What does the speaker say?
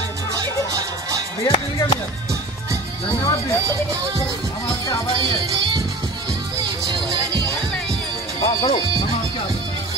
भैया मिल गया भैया, धन्यवाद भैया, हम आपके आभारी हैं। हाँ करो। हम आपके आभारी।